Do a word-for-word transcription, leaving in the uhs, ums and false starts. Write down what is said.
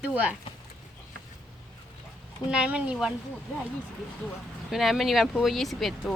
ตัว คุณนายมณีวันพูดได้ยี่สิบเอ็ดตัว คุณนายมณีวันพูดว่ายี่สิบเอ็ดตัว